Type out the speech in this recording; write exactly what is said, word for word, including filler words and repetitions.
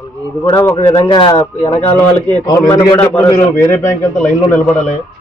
ఇది కూడా ఒక విధంగా వెనకాల వాళ్ళకి కుటుంబానికి అవును, ఎందుకంటే ఇప్పుడు కూడా భరోసా. మీరు వేరే బ్యాంక్ వెళ్తే లైన్లో నిలబడాలి.